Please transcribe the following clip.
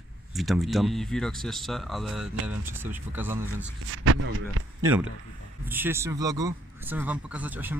Witam, witam. I Wirox jeszcze, ale nie wiem, czy chce być pokazany, więc... Dzień dobry. Dzień dobry. W dzisiejszym vlogu chcemy wam pokazać 8